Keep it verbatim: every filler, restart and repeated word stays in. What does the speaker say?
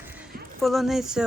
Полуницю.